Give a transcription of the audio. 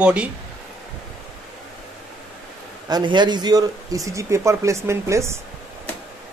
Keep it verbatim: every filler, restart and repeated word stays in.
Body, and here is your E C G paper placement place.